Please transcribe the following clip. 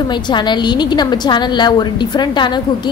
My channel. இன்னைக்கு நம்ம சேனலில் ஒரு டிஃப்ரெண்ட்டான குக்கிங்.